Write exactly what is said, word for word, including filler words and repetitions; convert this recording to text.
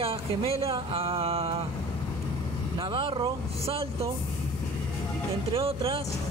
Gemela a Navarro, Salto, entre otras.